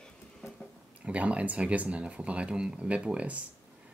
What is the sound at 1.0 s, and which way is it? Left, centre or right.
Speech, right.